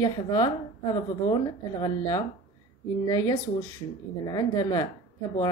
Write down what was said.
Yeḥḍer ad bḍun lɣella, yenna-yas wuccen. إذن عندما كبر.